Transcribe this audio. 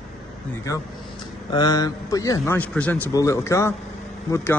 There you go. But yeah, nice presentable little car. Mudguard.